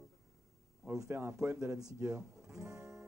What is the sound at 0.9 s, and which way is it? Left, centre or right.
Speech, right.